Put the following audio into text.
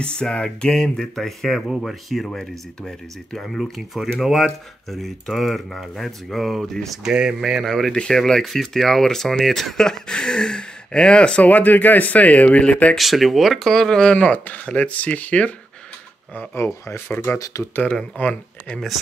This game that I have over here, where is it? Where is it? I'm looking for, you know what? Returnal. Let's go. This game, man, I already have like 50 hours on it. Yeah, so what do you guys say? Will it actually work or not? Let's see here. Oh, I forgot to turn on MSI.